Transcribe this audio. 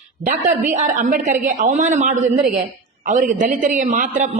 Doctor BR ಅಂಬೇಡ್ಕರ್ಗೆ ಅವಮಾನ ಮಾಡುವುದೆಂದರೆ ಅವರಿಗೆ ದಲಿತರಿಗೆ ಮಾತ್ರ.